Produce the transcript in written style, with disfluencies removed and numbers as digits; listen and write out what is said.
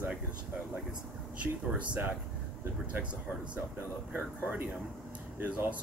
like a sheath or a sac that protects the heart itself. Now the pericardium is also